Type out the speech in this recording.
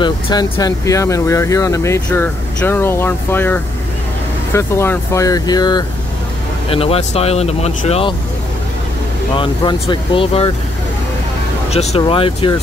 About 10:10 p.m. and we are here on a major general alarm fire, fifth alarm fire here in the West Island of Montreal on Brunswick Boulevard. Just arrived here.